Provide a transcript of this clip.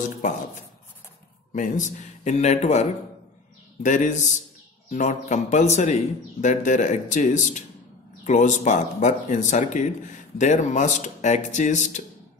Path means in network there is not compulsory that there exist closed path, but in circuit there must exist.